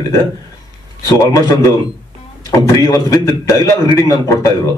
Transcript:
ಹೇಳಿದೆ. So almost ಒಂದು 3 hours with dialogue reading ನಾನು ಕೊಡ್ತಾ ಇದ್ರು.